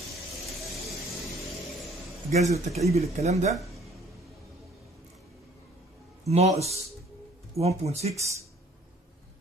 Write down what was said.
الجذر التكعيبي للكلام ده ناقص 1.6.